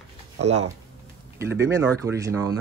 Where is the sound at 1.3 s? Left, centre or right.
Centre.